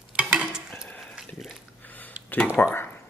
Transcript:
这边这一块儿。